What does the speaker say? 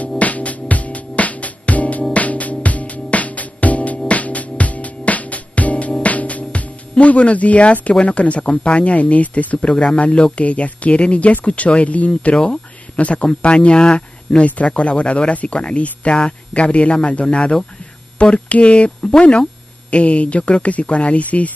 Muy buenos días, qué bueno que nos acompaña en este su programa Lo que ellas quieren. Y ya escuchó el intro, nos acompaña nuestra colaboradora psicoanalista Gabriela Maldonado, porque, bueno, yo creo que psicoanálisis